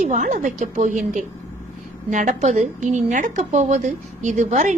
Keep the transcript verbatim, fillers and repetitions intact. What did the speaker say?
வாழ வைக்கப் போகின்றேன். நடப்பது இனி நடக்கப் போவது இதுவரை.